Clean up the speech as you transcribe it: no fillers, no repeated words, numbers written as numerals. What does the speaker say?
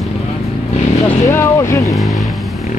Da se ja oženim.